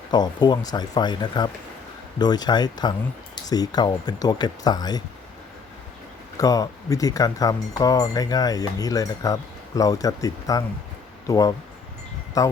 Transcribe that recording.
ต่อพ่วงสายไฟนะครับ โดยใช้ถังสีเก่าเป็นตัวเก็บสาย ก็วิธีการทำก็ง่ายๆอย่างนี้เลยนะครับ เราจะติดตั้งตัว เต้า